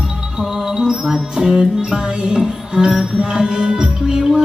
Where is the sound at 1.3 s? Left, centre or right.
Centre.